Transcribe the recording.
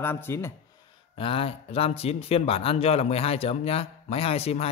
RAM 9 này. Đấy, RAM 9 phiên bản Android là 12 chấm nhá. Máy 2 sim 2.